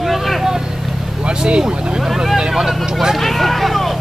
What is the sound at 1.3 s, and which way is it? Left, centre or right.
Vehicle, right.